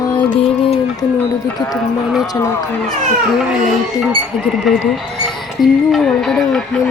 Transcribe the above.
ದೇವಿ ಅಂತೂ ನೋಡೋದಕ್ಕೆ ತುಂಬಾ ಚೆನ್ನಾಗಿ ಕಾಣಿಸ್ತಿದ್ರು. ಲೈಟಿಂಗ್ಸ್ ಆಗಿರ್ಬೋದು. ಇನ್ನೂ ಒಳಗಡೆ ಹೋದ್ಮೇಲೆ.